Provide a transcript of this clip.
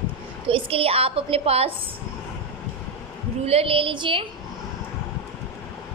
तो इसके लिए आप अपने पास रूलर ले लीजिए।